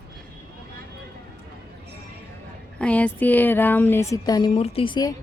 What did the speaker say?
અહીંયા છે રામ ને સીતાની મૂર્તિ છે.